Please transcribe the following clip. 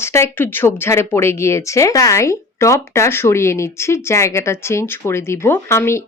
একটু ঝোপঝাড়ে পড়ে গিয়েছে, তাই টবটা সরিয়ে নিচ্ছি, জায়গাটা চেঞ্জ করে দিব। আমি।